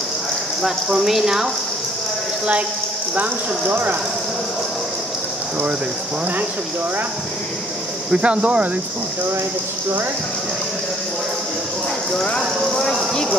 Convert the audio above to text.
But for me now, it's like Banks of Dora. Dora the Explorer? Banks of Dora. We found Dora the Explorer. Dora the Explorer. Hi, Dora. Where's Diego?